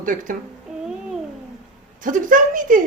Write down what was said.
Döktüm. Tadı güzel miydi?